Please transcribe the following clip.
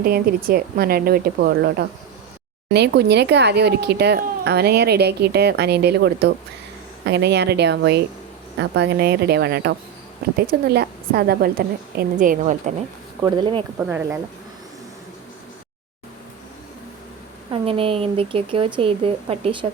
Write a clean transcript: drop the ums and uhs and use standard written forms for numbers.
ഞാൻ തിരിച്ച് മനോഹറിന്റെ വീട്ടിൽ പോവുള്ളൂ കേട്ടോ. പിന്നെ കുഞ്ഞിനൊക്കെ ആദ്യം ഒരുക്കിയിട്ട് അവനെ ഞാൻ റെഡിയാക്കിയിട്ട് അനിയന്റെ കയ്യിൽ കൊടുത്തു. അങ്ങനെ ഞാൻ റെഡിയാവാൻ പോയി. അപ്പോൾ അങ്ങനെ റെഡിയാവണം കേട്ടോ. പ്രത്യേകിച്ചൊന്നുമില്ല, സാധാ പോലെ തന്നെ എന്നും ചെയ്യുന്ന പോലെ തന്നെ. കൂടുതൽ മേക്കപ്പൊന്നും ഇടില്ലല്ലോ. അങ്ങനെ എന്തൊക്കെയൊക്കെയോ ചെയ്ത് പട്ടീഷൊക്കെ.